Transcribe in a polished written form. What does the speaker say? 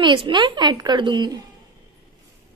मैं इसमें ऐड कर दूंगी।